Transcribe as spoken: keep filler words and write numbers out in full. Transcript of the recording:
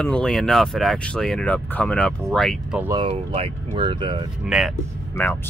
Funnily enough, it actually ended up coming up right below like where the net mounts.